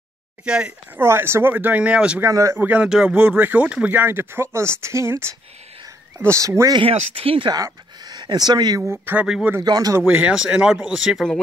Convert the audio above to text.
Okay, right, so what we're doing now is we're gonna do a world record. We're going to put this tent, this warehouse tent up, and some of you probably would have gone to the warehouse, and I brought this tent from the